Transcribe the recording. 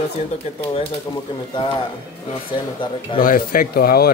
Yo siento que todo eso es como que me está, no sé, me está recaendo. Los efectos ahora.